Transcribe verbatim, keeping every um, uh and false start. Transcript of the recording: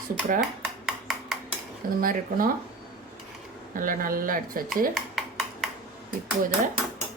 சூப்பராக இந்த மாதிரி இருக்கணும். நல்லா நல்லா அடிச்சாச்சு. இப்போ இதை.